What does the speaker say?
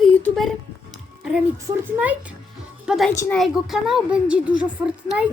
youtuber Remik Fortnite. Wpadajcie na jego kanał, będzie dużo Fortnite.